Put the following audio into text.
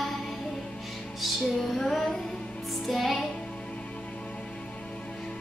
I should stay.